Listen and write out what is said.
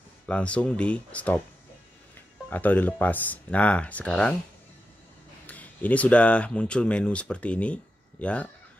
Langsung di stop atau dilepas. Nah, sekarang ini sudah muncul menu seperti ini ya.